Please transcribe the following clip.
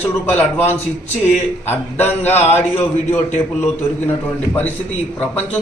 రూపాయలు అడ్వాన్స్ ఇచ్చి అడ్డంగా ఆడియో వీడియో టేపుల్లో దొరికినటువంటి పరిస్థితి ఈ ప్రపంచం.